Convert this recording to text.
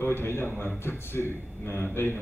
Tôi thấy rằng là thực sự là đây là.